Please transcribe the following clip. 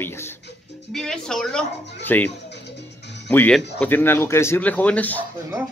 Villas. ¿Vive solo? Sí. Muy bien. ¿Pues tienen algo que decirle, jóvenes? Pues no.